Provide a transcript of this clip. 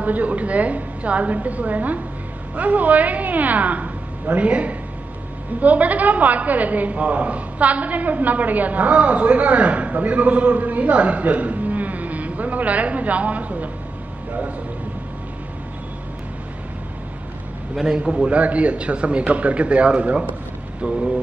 बजे उठ गए, 4 घंटे सोए ना, और सोए नहीं है। नहीं है। 2 बजे तक हम बात कर रहे थे। हाँ। 7 बजे में उठना पड़ गया था। हाँ, सोए कहाँ हैं हम? तभी तो मेरे को सुबह उठते नींद आ रही थी जल्दी। तो मेरे को लग रहा है कि मैं जाऊँगा, मैं सो जाऊँ। ज़्यादा सोए नहीं। तो मैंने इनको बोला कि अच्छा सा मेकअप करके तैयार हो जाओ, तो।